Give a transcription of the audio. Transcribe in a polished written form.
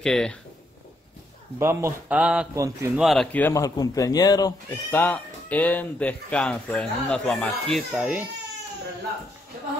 Que vamos a continuar. Aquí vemos al cumpleañero, está en descanso, en una su hamaquita ahí.